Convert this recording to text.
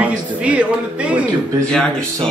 You can see it on the thing. Like you're busy. Yeah, I can see.